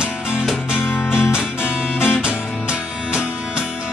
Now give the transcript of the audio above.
(no speech)